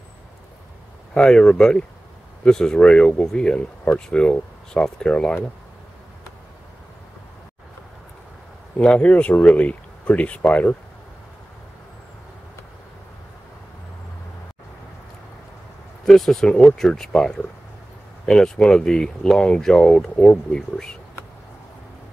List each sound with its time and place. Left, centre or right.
1.1 s speech: centre
8.7 s speech: left
16.1 s speech: centre